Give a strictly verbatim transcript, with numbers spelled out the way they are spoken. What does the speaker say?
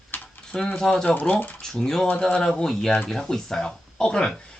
순서적으로 중요하다라고 이야기를 하고 있어요. 어, 그러면.